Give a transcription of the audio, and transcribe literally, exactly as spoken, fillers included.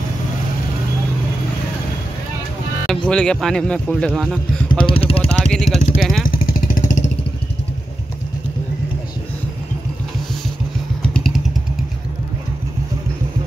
भूल गया पानी में फूल डलवाना, और वो लोग बहुत आगे निकल चुके हैं।